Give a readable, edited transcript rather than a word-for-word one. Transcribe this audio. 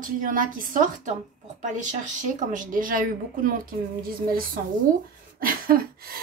Il y en a qui sortent pour pas les chercher, comme j'ai déjà eu beaucoup de monde qui me disent mais elles sont où?